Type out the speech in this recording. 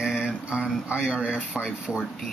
And an IRF540.